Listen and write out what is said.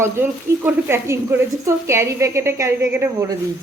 সজল কি করে প্যাকিং করেছে, সব ক্যারি প্যাকেটে ক্যারি প্যাকেটে ভরে দিয়েছে।